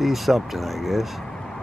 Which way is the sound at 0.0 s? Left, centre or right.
Centre.